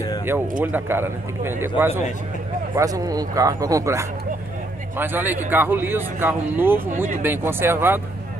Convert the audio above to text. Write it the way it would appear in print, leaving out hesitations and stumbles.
E é o olho da cara, né? Tem que vender quase um carro para comprar. Mas olha aí que carro liso, carro novo, muito bem conservado.